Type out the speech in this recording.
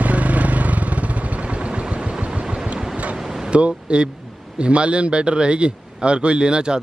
तो ये Himalayan better रहेगी अगर कोई लेना चाहता।